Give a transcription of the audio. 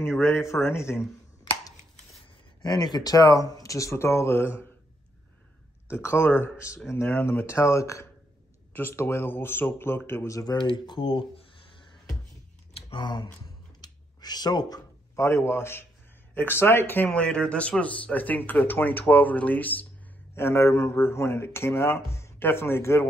You ready for anything. And you could tell just with all the colors in there and the metallic, just the way the whole soap looked, it was a very cool soap, body wash. Xcite came later. This was, I think, a 2012 release, and I remember when it came out. Definitely a good one.